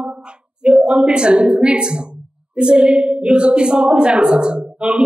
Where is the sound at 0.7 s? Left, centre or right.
Right.